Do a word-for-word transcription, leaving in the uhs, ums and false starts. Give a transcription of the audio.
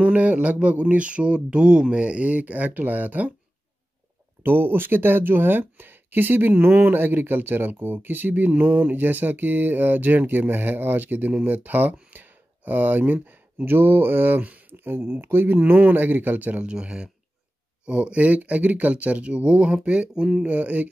उन्होंने लगभग उन्नीस सौ दो में एक एक्ट लाया था। तो उसके तहत जो है किसी भी नॉन एग्रीकल्चरल को, किसी भी नॉन, जैसा कि जे एंड के में है आज के दिनों में था, I mean जो आ, कोई भी नॉन एग्रीकल्चरल जो है, एक एग्रीकल्चर जो वो वहाँ पे उन एक।